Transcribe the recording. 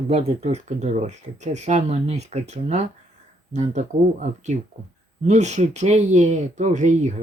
Брати трошки дорожче. Це сама низька ціна на таку автівку. Нижче це є то вже ігра.